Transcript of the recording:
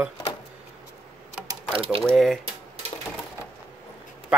Out of the way.